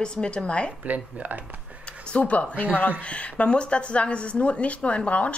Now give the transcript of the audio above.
Bis Mitte Mai. Blenden wir ein. Super, kriegen wir raus. Man muss dazu sagen, es ist nicht nur in Braunschweig.